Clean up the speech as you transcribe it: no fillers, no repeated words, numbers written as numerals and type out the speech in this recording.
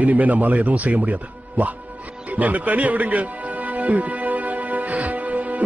இனிமே நம்மால எதுவும் செய்ய முடியாது. வா, என்ன தனியா விடுங்க.